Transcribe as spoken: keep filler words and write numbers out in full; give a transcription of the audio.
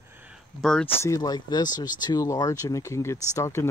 Bird seed like this is too large and it can get stuck in the